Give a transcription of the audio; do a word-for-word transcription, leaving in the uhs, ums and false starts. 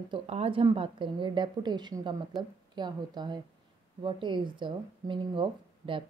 तो आज हम बात करेंगे डेपुटेशन का मतलब क्या होता है। What is the meaning of.